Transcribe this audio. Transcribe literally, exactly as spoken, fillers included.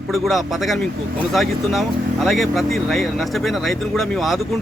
ఇప్పుడు కూడా ఆ పథకాన్ని మేము కొనసాగిస్తున్నాము. అలాగే ప్రతి రై నష్టపోయిన రైతును కూడా మేము ఆదుకుంటున్నాము.